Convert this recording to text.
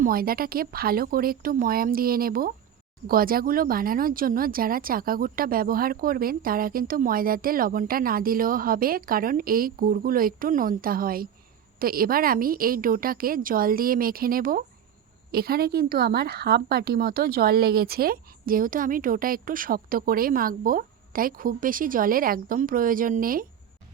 ময়দাটাকে ভালো করে একটু ময়াম দিয়ে নেব। গজাগুলো বানানোর জন্য যারা চাকা গুড়টা ব্যবহার করবেন তারা কিন্তু ময়দাতে লবণটা না দিলেও হবে, কারণ এই গুড়গুলো একটু নোনতা হয়। তো এবার আমি এই ডোটাকে জল দিয়ে মেখে নেব। এখানে কিন্তু আমার হাফ বাটি মতো জল লেগেছে, যেহেতু আমি ডোটা একটু শক্ত করেই মাখবো তাই খুব বেশি জলের একদম প্রয়োজন নেই।